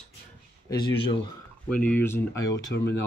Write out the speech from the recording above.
As usual, when you're using IO terminal.